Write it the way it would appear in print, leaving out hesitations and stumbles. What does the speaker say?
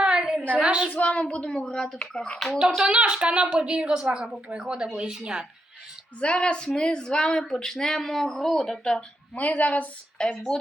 На наш Ми з вами будемо грати в Kahoot. Тобто наш канал "Подвійні розваги по пригода близнят". Зараз ми з вами почнемо гру. Тобто ми зараз будемо.